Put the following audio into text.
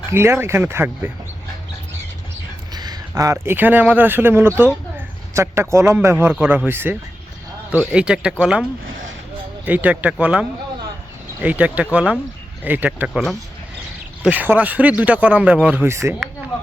Clear এখানে থাকবে। আর এখানে আমাদের আসলে মূলত চারটা কলাম ব্যবহার করা হয়েছে। তো এইটা একটা কলাম, এইটা একটা কলাম, এইটা একটা কলাম, এইটা একটা কলাম। তো সরাসরি দুইটা কলাম ব্যবহার হয়েছে।